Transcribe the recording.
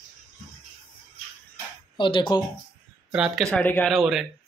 और देखो रात के 11:30 हो रहे हैं।